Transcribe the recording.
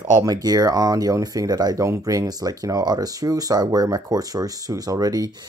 All my gear on. The only thing that I don't bring is like, you know, other shoes. So I wear my CorDistroy shoes already.